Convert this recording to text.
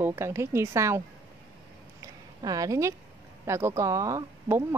Cụ cần thiết như sau. Thứ nhất là cô có 4.